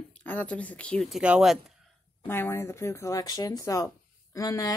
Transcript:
I thought this was cute to go with my Winnie the Pooh collection. So, and